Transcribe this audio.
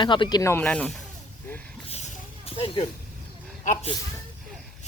ให้เขาไปกินนมแล้วนุ่น Thank you. Up to.